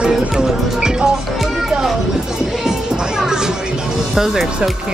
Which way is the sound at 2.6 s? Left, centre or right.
Centre.